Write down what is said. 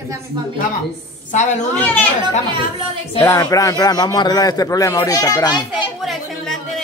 Cama, ¿sabe lo único? Espérame, espérame, espérame, vamos a arreglar este problema ahorita, espérame. Segura el semblante.